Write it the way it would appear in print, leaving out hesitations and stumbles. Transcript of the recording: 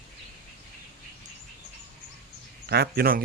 ครับพี่น้อง